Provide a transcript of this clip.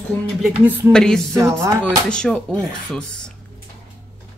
Он мне, блядь, мясную Присутствует еще уксус.